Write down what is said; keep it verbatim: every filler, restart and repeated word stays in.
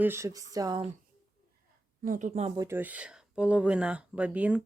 Лишився, ну тут, мабуть, ось половина бабінки.